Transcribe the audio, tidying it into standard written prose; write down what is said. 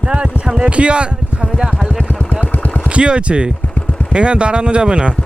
কি হয়েছে? এখানে দাঁড়ানো যাবে না।